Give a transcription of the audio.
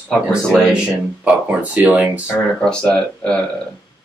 Popcorn insulation, popcorn ceilings. I ran across that.